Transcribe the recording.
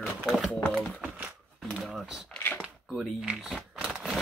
All full of peanuts, goodies.